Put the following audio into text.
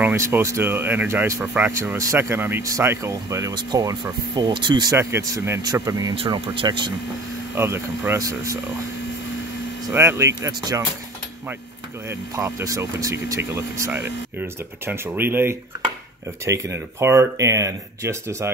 Only supposed to energize for a fraction of a second on each cycle, but it was pulling for a full 2 seconds and then tripping the internal protection of the compressor. So that leak, that's junk. Might go ahead and pop this open so you can take a look inside it. Here's the potential relay. I've taken it apart, and just as I